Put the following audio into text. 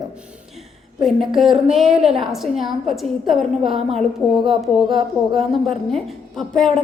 പിന്നെ കയറുന്നേയില്ല. ലാസ്റ്റ് ഞാൻ ചീത്ത പറഞ്ഞു, വാ മാള് പോകാ പോകാ പോകാമെന്നും പറഞ്ഞ് പപ്പ അവിടെ.